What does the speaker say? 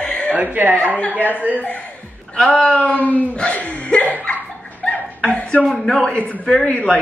Okay, any guesses? I don't know. It's very